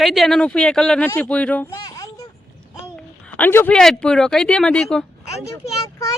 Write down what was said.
કહી દે, નાનું ફિયા કલર નથી પૂર્યો, અંજુ ફિયા જ પૂર્યો. કહી દે માં દીકો.